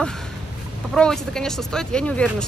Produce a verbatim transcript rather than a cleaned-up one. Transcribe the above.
Попробовать это, конечно, стоит. Я не уверена, что